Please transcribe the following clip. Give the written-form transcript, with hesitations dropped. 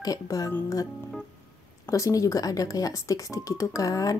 Banget. Terus ini juga ada kayak stick-stick gitu kan.